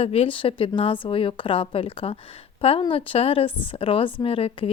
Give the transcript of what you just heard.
Більше під назвою крапелька, певно, через розміри.